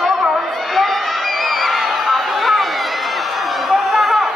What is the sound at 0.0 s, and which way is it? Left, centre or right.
Crowd, centre.